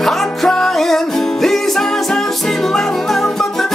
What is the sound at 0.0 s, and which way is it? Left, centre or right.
Music, centre.